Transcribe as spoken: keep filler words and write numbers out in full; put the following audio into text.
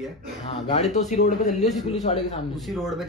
हाँ गाड़ी तो उसी रोड पे चल रही है, उसी पुलिस वाले के सामने। उसी रोड पे।